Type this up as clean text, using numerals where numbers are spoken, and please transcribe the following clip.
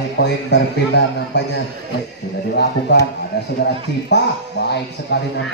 Poin berpindah nampaknya sudah dilakukan. Ada saudara Cipa, baik sekali.